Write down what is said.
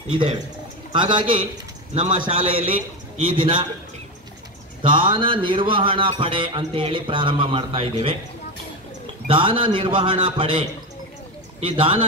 ಇದ್ದೇವೆ. ಹಾಗಾಗಿ ನಮ್ಮ ಶಾಲೆಯಲ್ಲಿ ಈ ದಿನ ದಾನ ನಿರ್ವಹಣಾ ಪಡೆ ಅಂತ ಹೇಳಿ ಪ್ರಾರಂಭ ಮಾಡ್ತಾ ಇದ್ದೇವೆ. ದಾನ ನಿರ್ವಹಣಾ ಪಡೆ, ಈ ದಾನ.